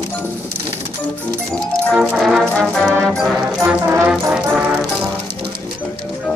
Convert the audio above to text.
(no speech)